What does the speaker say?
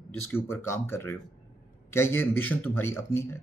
जिसके ऊपर काम कर रहे हो, क्या ये एम्बिशन तुम्हारी अपनी है?